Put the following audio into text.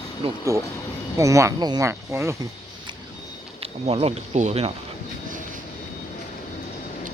ลงตู้ ลงม่วนลงมาลง เอาม่วนลงจากตู้พี่น้อง